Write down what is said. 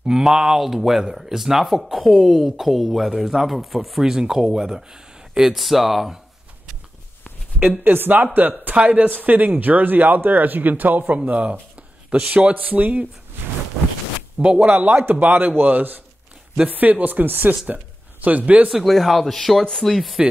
mild weather. It's not for cold, cold weather. It's not for freezing cold weather. It's not the tightest fitting jersey out there, as you can tell from the short sleeve. But what I liked about it was the fit was consistent. So it's basically how the short sleeve fit.